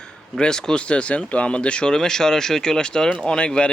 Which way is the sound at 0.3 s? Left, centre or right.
Centre.